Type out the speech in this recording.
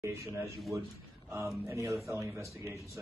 As you would any other felony investigation.